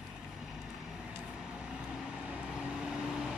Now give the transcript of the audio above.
(no speech)